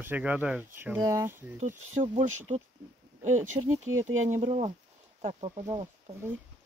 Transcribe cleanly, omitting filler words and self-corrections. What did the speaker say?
Все года. Чем да, тут все больше, тут черники, это я не брала. Так попадалось. Погоди.